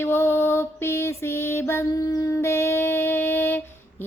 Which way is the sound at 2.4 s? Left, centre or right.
Left.